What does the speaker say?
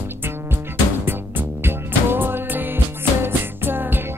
Polizisten.